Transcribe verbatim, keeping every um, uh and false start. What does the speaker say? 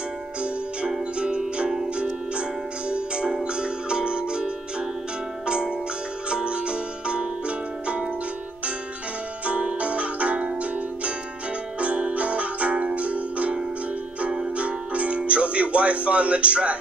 Trophy wife on the track.